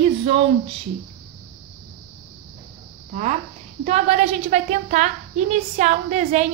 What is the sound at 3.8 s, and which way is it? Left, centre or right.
A woman's voice, right.